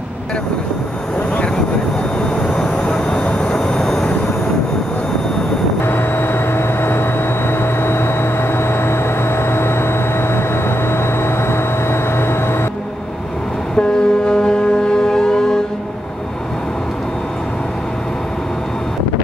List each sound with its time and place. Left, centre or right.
2.5 s vehicle: centre
5.9 s vehicle: left
7.8 s a sound: left
9.4 s vehicle: left
13.7 s music: left